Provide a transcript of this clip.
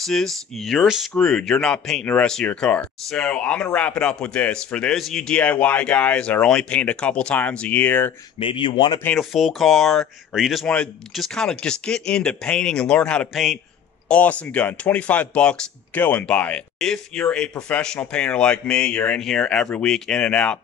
You're screwed. You're not painting the rest of your car. So I'm going to wrap it up with this. For those of you DIY guys that are only painting a couple times a year, maybe you want to paint a full car, or you just want to just kind of just get into painting and learn how to paint, awesome gun, 25 bucks, go and buy it. If you're a professional painter like me, you're in here every week, in and out.